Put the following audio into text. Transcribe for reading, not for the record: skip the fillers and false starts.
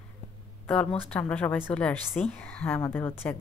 তো অলমোস্ট আমরা সবাই চলে আসছি। আমাদের হচ্ছে।